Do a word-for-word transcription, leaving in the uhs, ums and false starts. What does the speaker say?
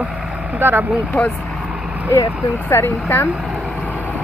Darabunkhoz értünk szerintem.